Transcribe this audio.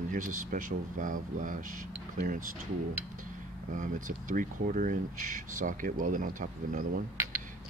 And here's a special valve lash clearance tool. It's a 3/4 inch socket welded on top of another one.